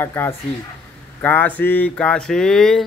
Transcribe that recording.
Kashi Kashi Kashi.